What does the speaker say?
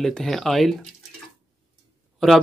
लेते हैं ऑयल। और अब।